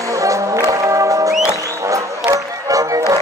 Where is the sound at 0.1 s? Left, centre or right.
Right.